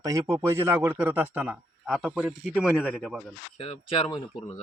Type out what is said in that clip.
आता ही पपईची लागवड करत असताना आतापर्यंत किती महिने झाले त्या बागाला? ह्या 4 महिने पूर्ण झाले.